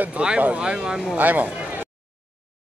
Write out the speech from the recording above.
Ajmo, ajmo, ajmo. Ajmo.